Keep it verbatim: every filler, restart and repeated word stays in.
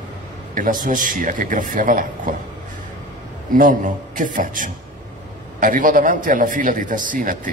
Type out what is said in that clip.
E la sua scia che graffiava l'acqua. Nonno, che faccio? Arrivò davanti alla fila dei tassi in attesa.